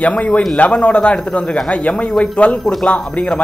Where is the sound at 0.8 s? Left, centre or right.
Left.